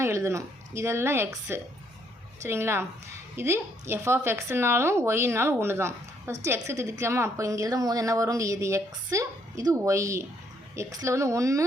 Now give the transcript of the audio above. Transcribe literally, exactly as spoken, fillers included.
எழுதணும். இதெல்லாம் எக்ஸு, சரிங்களா? இது எஃப் ஆஃப் எக்ஸ்னாலும் ஒய்னாலும் ஒன்று தான். First x எழுதிக்கலாமா? அப்போ இங்கே எழுதும் போது என்ன வரும்? இது எக்ஸு, இது ஒய். எக்ஸில் வந்து ஒன்று.